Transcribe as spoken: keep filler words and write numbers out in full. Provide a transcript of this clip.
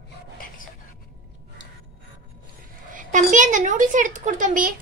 தம்பி, அந்த நூடுல்ஸ் எடுத்து கொடு தம்பி.